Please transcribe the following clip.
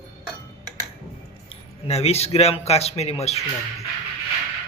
અને 20 ગ્રામ કાશ્મીરી મરચું નાખી દઈએ.